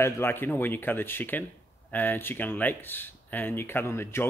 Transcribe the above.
Like, you know, when you cut the chicken and chicken legs and you cut on the joint.